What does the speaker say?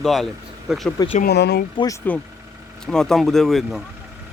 Далі. Так що печемо на Нову почту, ну а там буде видно.